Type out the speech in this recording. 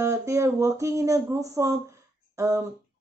They are working in a group form.